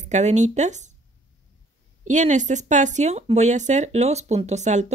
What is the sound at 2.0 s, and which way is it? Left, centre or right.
Speech, right.